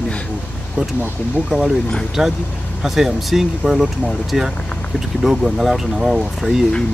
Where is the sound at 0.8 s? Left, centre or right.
Centre.